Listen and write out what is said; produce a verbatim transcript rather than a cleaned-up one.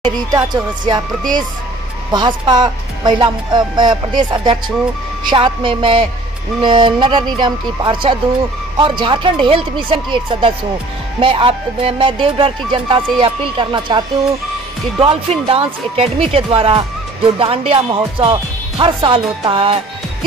रीता चौरसिया प्रदेश भाजपा महिला प्रदेश अध्यक्ष हूँ, साथ में मैं नगर निगम की पार्षद हूँ और झारखंड हेल्थ मिशन की एक सदस्य हूँ। मैं आप मैं, मैं देवघर की जनता से ये अपील करना चाहती हूँ कि dolphin dance academy के द्वारा जो डांडिया महोत्सव हर साल होता है।